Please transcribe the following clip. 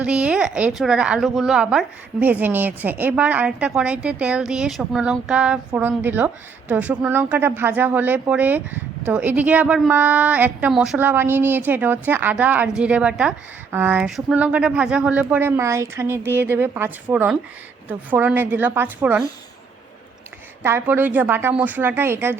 দিয়ে এঁচোড় আর আলুগুলো আবার ভেজে নিয়েছে। এবার আরেকটা কড়াইতে তেল দিয়ে শুকনো লঙ্কা ফোড়ন দিল। তো শুকনো লঙ্কাটা ভাজা হলে পরে তো এদিকে আবার মা একটা মশলা বানিয়ে নিয়েছে, এটা হচ্ছে আদা আর জিরে বাটা। আর শুকনো লঙ্কাটা ভাজা হলে পরে মা এখানে দিয়ে দেবে 5 ফোড়ন। তো ফোড়নে দিল 5 ফোড়ন। তারপরে ওই যে বাটা মশলাটা এটা।